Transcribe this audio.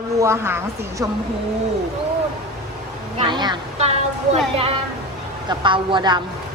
วัวหางสีชมพู ไหนอะ ปลาวัวดำ กับปลาวัวดำ